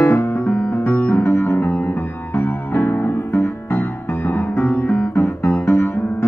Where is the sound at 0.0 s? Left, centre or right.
Left.